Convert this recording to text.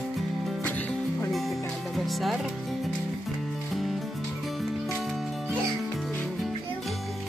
Politika ada besar.